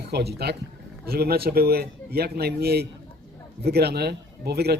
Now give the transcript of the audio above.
Chodzi, tak? Żeby mecze były jak najmniej wygrane, bo wygrać.